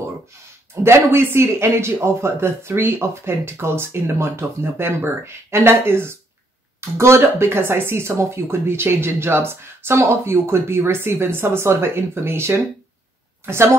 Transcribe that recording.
Then we see the energy of the Three of Pentacles in the month of November. And that is good because I see some of you could be changing jobs. Some of you could be receiving some sort of information. Some of